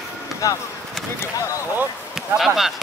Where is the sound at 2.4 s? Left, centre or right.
Centre.